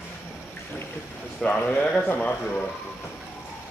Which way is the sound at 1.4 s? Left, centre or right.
Left.